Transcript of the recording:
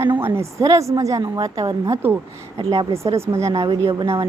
અને સરસ મજાનું વાતાવરણ હતું, એટલે આપણે સરસ મજાના વીડિયો બનાવવાની.